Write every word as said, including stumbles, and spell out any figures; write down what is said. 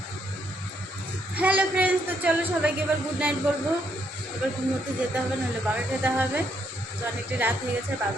Hello friends, তো চলো সবাইকে এবার গুড নাইট বলবো। এবার ঘুমোতে যেতে হবে, নাহলে বাবা খেতে হবে। তো অনেকটা রাত হয়ে গেছে বাবা।